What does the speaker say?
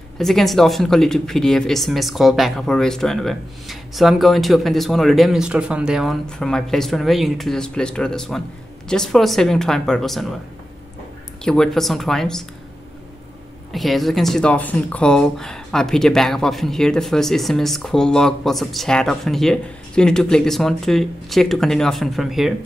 As you can see, the option called YouTube PDF SMS call backup or restore anyway. So I'm going to open this one. Already I'm installed from there on from my Play Store anyway. You need to just Play Store this one just for saving time purpose anyway. Okay, wait for some times. Okay, as you can see, the option called PDF backup option here, the first SMS call log WhatsApp chat option here. So you need to click this one to check to continue option from here.